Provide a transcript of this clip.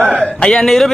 Ayaa Nairobi.